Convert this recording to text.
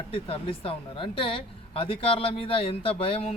మట్టి తరలిస్తూ ఉన్నారు. అంటే అధికారుల మీద ఎంత భయం.